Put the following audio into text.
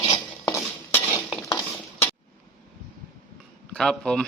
ครับผม